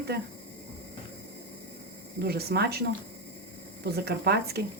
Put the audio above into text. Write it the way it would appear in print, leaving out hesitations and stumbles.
Дуже смачно, по-закарпатськи.